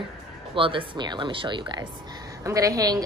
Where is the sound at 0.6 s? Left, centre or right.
Centre.